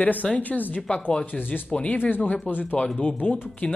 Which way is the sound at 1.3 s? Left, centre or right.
Left.